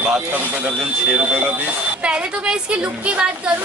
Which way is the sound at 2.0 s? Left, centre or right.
Right.